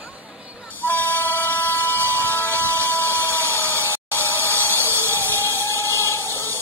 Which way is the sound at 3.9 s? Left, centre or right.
Left.